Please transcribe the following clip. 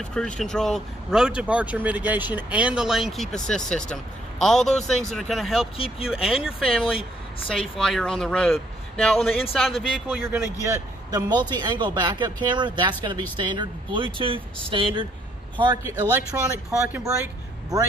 Cruise control, road departure mitigation, and the lane keep assist system. All those things that are going to help keep you and your family safe while you're on the road. Now, on the inside of the vehicle, you're going to get the multi-angle backup camera. That's going to be standard. Bluetooth, standard. Electronic parking brake, brake.